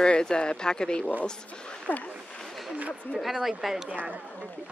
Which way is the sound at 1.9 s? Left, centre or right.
Left.